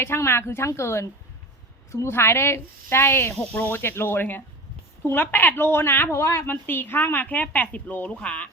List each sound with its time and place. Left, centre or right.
0.0 s a woman's voice: left; by 8.4 s centre